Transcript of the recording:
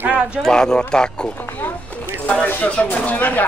Vado, attacco.